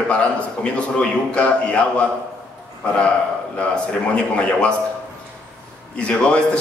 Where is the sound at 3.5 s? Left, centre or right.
Centre.